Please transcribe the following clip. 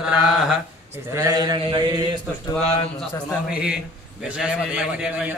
स्थिरैरङ्गैस्तुष्टुवागुंसस्तनूभिः विषेम देवहितं।